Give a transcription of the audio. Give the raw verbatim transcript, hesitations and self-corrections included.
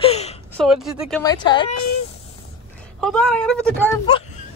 So what did you think of my text? Hold on, I gotta put the car.